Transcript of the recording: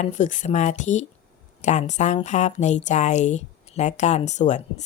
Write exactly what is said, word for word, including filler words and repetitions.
การฝึกสมาธิ การสร้างภาพในใจ และการสวด